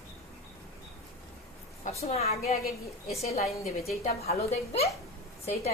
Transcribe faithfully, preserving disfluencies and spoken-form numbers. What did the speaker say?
সবসময় আগে আগে এসে লাইন দেবে, যেইটা ভালো দেখবে সেইটা।